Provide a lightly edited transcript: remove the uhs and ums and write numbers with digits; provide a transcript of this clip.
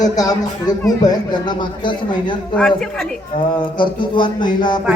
काम म्हणजे खूप आहे. त्यांना मागच्याच महिन्यात कर्तृत्ववान महिला.